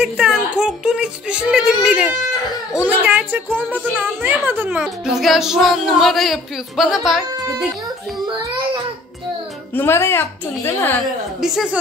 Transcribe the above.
Gerçekten korktuğunu hiç düşünmedim bile. Onun gerçek olmadığını anlayamadın mı? Rüzgar şu an numara yapıyorsun. Bana bak. Yok, numara yaptım. Numara yaptın değil mi? Bir şey.